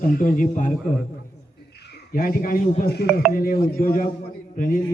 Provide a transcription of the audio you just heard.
संतोषजी पारकर, या ठिकाणी उपस्थित असलेले उद्योजक प्रणील.